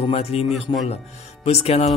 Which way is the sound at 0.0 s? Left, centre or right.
Left.